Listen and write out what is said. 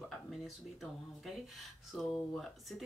Ap mennen sou beton an, ok? So, se te.